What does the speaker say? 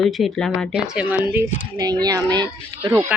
છે એટલા માટે છે મંદિર અને અહીંયા અમે રોકા.